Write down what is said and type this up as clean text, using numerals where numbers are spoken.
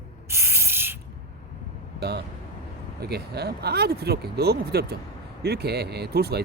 이렇게 아주 부드럽게, 너무 부드럽죠. 이렇게 돌 수가.